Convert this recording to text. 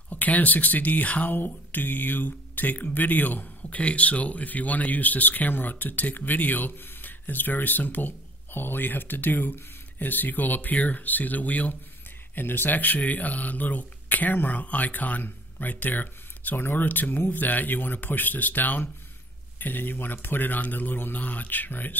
Canon 60D, how do you take video? Okay, so if you want to use this camera to take video, it's very simple. All you have to do is you go up here, see the wheel, and there's actually a little camera icon right there. So in order to move that, you want to push this down, and then you want to put it on the little notch, right?